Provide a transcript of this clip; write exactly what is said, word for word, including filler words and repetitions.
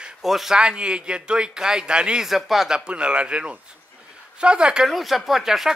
O sanie de doi cai, dar nu-i zăpada până la genunchi. Sau dacă nu se poate așa,